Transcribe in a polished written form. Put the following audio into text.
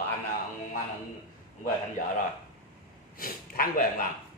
Ông anh ông về thăm vợ rồi, tháng về một lần.